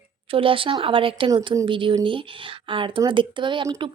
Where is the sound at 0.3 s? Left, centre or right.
Right.